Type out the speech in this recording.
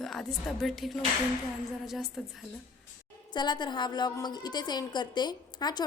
आधीच तब्येत ठीक नव्हती आणि ते आणि जरा जास्तच झालं. चला तर हा व्लॉग मग इथेच एंड करते. हा.